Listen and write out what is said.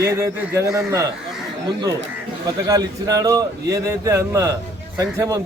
ఏదైతే జగనన్న ముందు పథకాలు ఇచ్చినాడో, ఏదైతే అన్న సంక్షేమం.